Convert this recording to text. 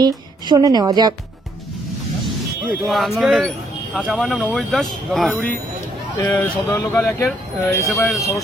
শুনে নেওয়া যাক। আজ আমার নাম নবজিৎ দাস, জলপাইগুড়ি সদর লোকাল একের এসএফআই এর সদস্য।